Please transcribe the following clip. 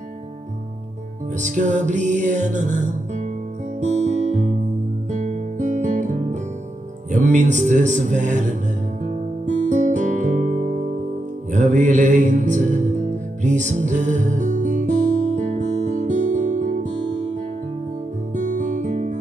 Jag ska bli en annan. Jag minns det så väl nu. Jag ville inte bli som du.